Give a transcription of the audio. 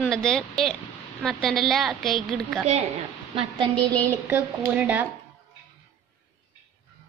മത്തന്റെ ഇല കേക്ക് എടുക്കാം. മത്തന്റെ ഇലയിലേക്ക് കൂനിടാം.